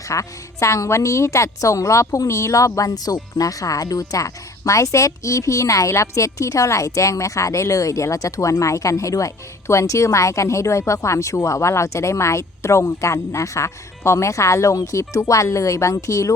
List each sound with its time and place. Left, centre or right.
0.1 s a woman's voice: left